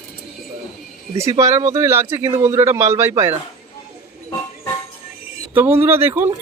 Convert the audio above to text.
দেশি পায়রার মতনই লাগছে, কিন্তু বন্ধুরা এটা মালবাই পায়রা। তো বন্ধুরা দেখুন।